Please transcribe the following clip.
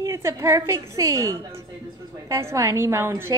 It's a perfect seat. That's why I need my own chair.